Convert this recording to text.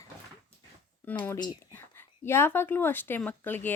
ನೋಡಿ, ಯಾವಾಗಲೂ ಅಷ್ಟೇ ಮಕ್ಕಳಿಗೆ.